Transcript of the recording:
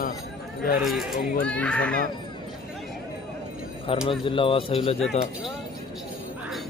గారి ఒంగోలు బుల్సన్న, కర్నూలు జిల్లా వాసవిల జత.